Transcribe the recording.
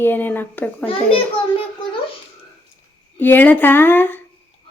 ಏನೇನು ಹಾಕಬೇಕು ಅಂತ ಹೇಳು. ಹೇಳತಾ.